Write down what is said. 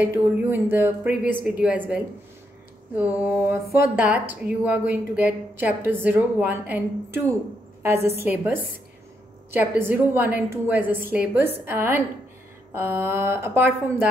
I told you in the previous video as well. So for that you are going to get chapter 0, 1 and 2 as a syllabus. Chapter 0, 1 and 2 as a syllabus, and apart from that